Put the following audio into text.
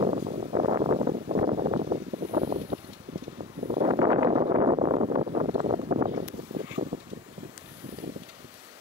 (no speech)